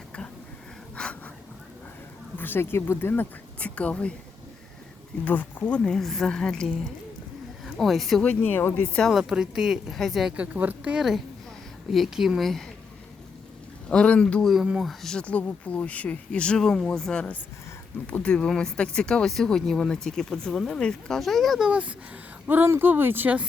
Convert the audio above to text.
Така. Боже, який будинок цікавий. І балкони взагалі. Ой, сьогодні обіцяла прийти хазяйка квартири, в якій ми орендуємо житлову площу і живемо зараз. Ну, подивимось. Так цікаво, сьогодні вона тільки подзвонила і каже: "А я до вас в ранковий час".